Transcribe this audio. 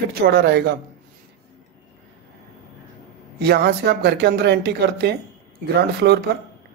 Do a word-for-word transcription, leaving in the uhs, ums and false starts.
Feet चौड़ा रहेगा। यहाँ से आप घर के अंदर एंट्री करते हैं ग्राउंड फ्लोर पर।